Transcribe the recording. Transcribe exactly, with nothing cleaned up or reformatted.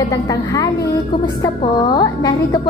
Magandang tanghali, kumusta po? Narito po.